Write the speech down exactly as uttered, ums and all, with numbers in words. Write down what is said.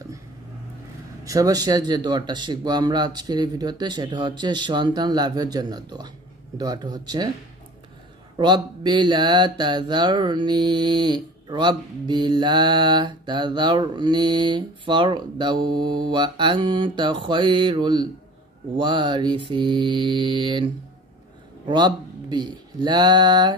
সর্বশেষ যে দোয়াটা শিখবো আমরা আজকের এই ভিডিওতে সেটা হচ্ছে সন্তান লাভের জন্য দোয়া। দোয়াটা হচ্ছে রব্বি লা তাযারনি রব্বি লা তাযারনি ফারদাও ওয়া আনতা খায়রুল ওয়ারিসিন। রব্বি লা।